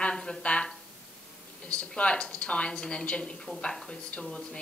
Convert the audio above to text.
Handful of that, just apply it to the tines and then gently pull backwards towards me.